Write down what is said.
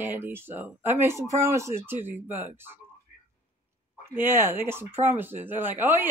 Candy, so I made some promises to these bugs. Yeah, they got some promises. They're like, oh